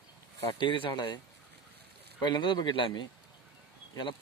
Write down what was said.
काटेरी झाड आहे, पहिल्यांदाच बघितलं आम्ही याला.